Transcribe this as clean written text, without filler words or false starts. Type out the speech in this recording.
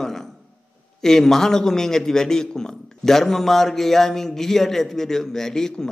නම් ඒ මහණකමෙන් ඇති වැඩේ කුමක්ද? ධර්ම මාර්ගයේ යාමෙන් ගිහියට ඇති වැඩේ කුමක්ද?